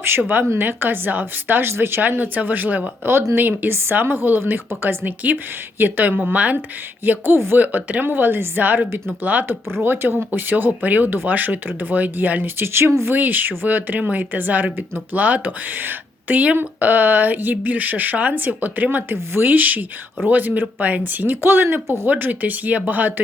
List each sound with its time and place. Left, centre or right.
0.5 s speech: right
1.7 s speech: right
2.0 s speech: right
3.0 s speech: right
3.3 s speech: right
3.8 s speech: right
7.0 s speech: right
7.3 s speech: right
7.6 s speech: right
8.0 s speech: right
9.8 s speech: right
13.1 s speech: right
19.1 s speech: right
19.5 s speech: right